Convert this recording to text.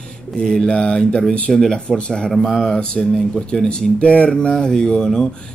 La intervención de las Fuerzas Armadas en cuestiones internas, digo, ¿no?